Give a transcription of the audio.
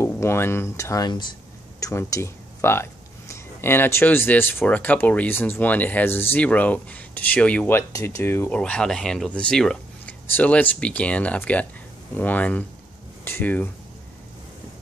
1 times 25. And I chose this for a couple reasons. One, it has a 0 to show you what to do or how to handle the 0. So let's begin. I've got 1, 2,